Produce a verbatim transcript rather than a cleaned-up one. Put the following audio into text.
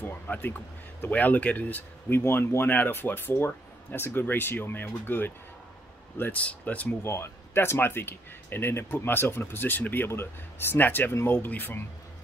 For him. I think the way I look at it is we won one out of what, four? That's a good ratio, man. We're good. Let's let's move on. That's my thinking. And then to put myself in a position to be able to snatch Evan Mobley from